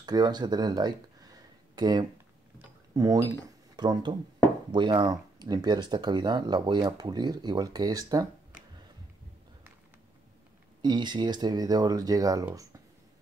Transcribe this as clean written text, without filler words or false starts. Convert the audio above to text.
Suscríbanse, denle like, que muy pronto voy a limpiar esta cavidad, la voy a pulir igual que esta. Y si este video llega a los